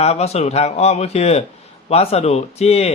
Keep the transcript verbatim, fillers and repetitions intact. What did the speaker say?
ครับ วัสดุทางอ้อมก็คือ วัสดุที่